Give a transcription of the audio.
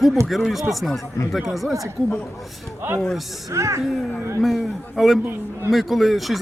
Кубок Героїв спецназу. Так і називається кубок. Ось. Але ми коли щось.